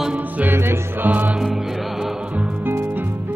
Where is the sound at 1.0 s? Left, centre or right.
Right.